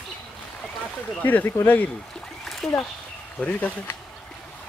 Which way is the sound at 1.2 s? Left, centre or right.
Left.